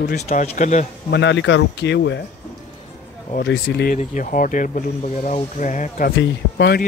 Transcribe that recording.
Tourist आजकल मनाली का रुख किए हुए है और इसीलिए देखिए hot air balloon वगैरह उठ रहे हैं। काफ़ी पॉइंट।